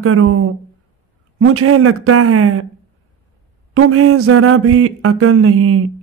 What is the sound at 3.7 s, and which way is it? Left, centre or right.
Mantra, right.